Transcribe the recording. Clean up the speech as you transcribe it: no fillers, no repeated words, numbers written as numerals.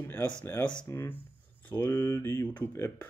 Zum 1.1. soll die YouTube-App